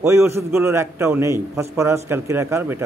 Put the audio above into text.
ওই ওষুধগুলোর একটাও নেই, phosphorus, calcarea carb এটা।